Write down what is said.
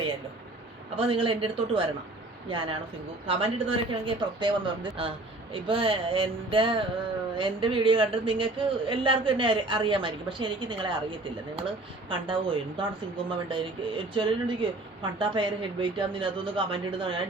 അറിയാലോ. അപ്പോൾ നിങ്ങൾ എന്റെ അടുത്തോട്ട് വരണം. ഞാനാണ് സിങ്കു. കമൻറ്റ് ഇടുന്നവരൊക്കെ ആണെങ്കിൽ പ്രത്യേകം പറഞ്ഞു. ഇപ്പം എന്റെ വീഡിയോ കണ്ടിട്ട് നിങ്ങൾക്ക് എല്ലാവർക്കും എന്നെ അറിയാമായിരിക്കും. പക്ഷേ എനിക്ക് നിങ്ങളെ അറിയത്തില്ല. നിങ്ങൾ കണ്ടാവോ എന്താണ് സിങ്കുമ്മ വേണ്ട. എനിക്ക് ചിലരെനിക്ക് കണ്ടാ പേര് ഹെഡ് വെയിറ്റ് ആണെന്ന് ഇതിനകത്തൊന്ന് കമൻറ്റ് ഇടുന്നതാണ്. ഞാൻ.